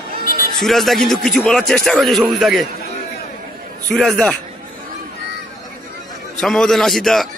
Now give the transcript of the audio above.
সুরাজদা কিন্তু কিছু বলার চেষ্টা করছে সবুজদাকে। সুরাজদা সম্ভবত নাসিরদা।